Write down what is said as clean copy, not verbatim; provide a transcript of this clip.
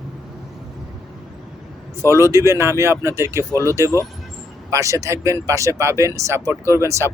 Follow দিবেন, আমিও আপনাদেরকে ফলো দেব। পাশে থাকবেন, পাশে পাবেন, সাপোর্ট করবেন।